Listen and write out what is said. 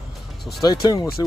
So stay tuned, we'll see.